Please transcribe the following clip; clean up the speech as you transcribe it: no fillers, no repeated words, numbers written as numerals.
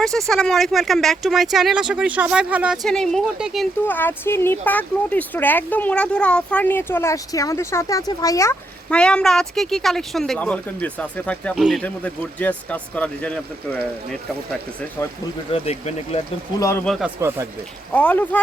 আসসালামু আলাইকুম, welcome back to my channel. আশা করি সবাই ভালো আছেন। এই মুহূর্তে কিন্তু আছি নিপা ক্লথ স্টোরে, একদম উড়াধুরা অফার নিয়ে চলে আসছি। আমাদের সাথে আছে ভাইয়া। ভাইয়া, আমরা আজকে কি কালেকশন দেখব? আসসালামু আলাইকুম ভিউয়ার্স, আজকে থাকছে আপনার নেটের মধ্যে গর্জিয়াস কাজ করা ডিজাইনের আপনার নেট কাপড় থাকতেছে। সবাই ফুল ভিডিওটা দেখবেন, এগুলো একদম ফুল অল ওভার কাজ করা থাকবে। All over.